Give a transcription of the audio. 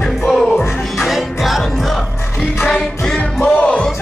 For. He ain't got enough, he can't get more.